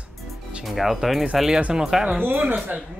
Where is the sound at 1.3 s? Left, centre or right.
Centre.